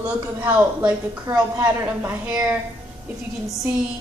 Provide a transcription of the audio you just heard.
Look of how, like, the curl pattern of my hair, if you can see.